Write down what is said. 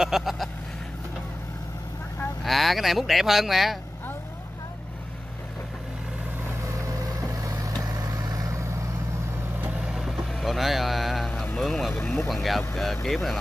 À cái này múc đẹp hơn mà. Cô nói mướn mà múc bằng gạo kiếm này.